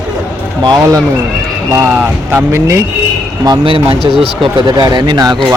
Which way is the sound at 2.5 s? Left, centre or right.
Right.